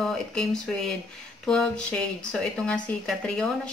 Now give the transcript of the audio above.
It comes with 12 shades. So, ito nga si Catriona.